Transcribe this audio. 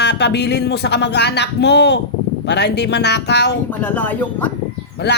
Pabilin mo sa kamag-anak mo para hindi manakaw. Ay, malalayo man.